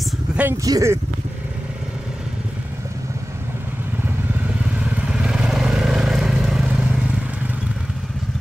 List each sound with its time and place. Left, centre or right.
0.7 s speech: right
4.7 s vehicle: centre